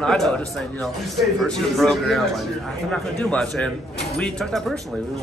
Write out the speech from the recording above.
Idaho, just saying, you know, first year program, like, I'm not going to do much. And we took that personally. We